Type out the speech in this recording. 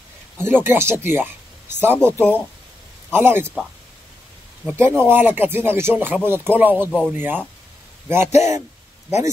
אני לוקח שטיח, שם אותו על הרצפה, נותן הוראה לקצין הראשון לכבות את כל האורות באונייה, ואני.